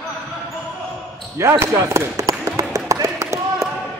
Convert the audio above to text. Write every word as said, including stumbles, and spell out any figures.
Yes, Justin.